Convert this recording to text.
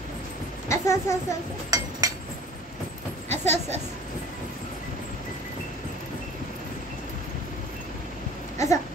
ଆସ, ଆସ, ଆସ, ଆସ। ଆସ, ଆସ, ଆସ। ଆସ।